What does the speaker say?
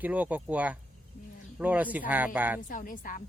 กิโลกว่า แม่น โลละ15 บาท มื้อเช้าได้สาม